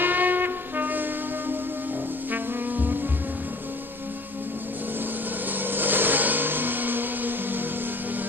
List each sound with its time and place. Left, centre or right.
0.0 s music: right
2.3 s music: right
5.5 s vehicle: right